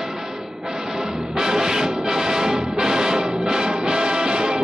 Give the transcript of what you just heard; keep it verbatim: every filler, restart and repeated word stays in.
(no speech)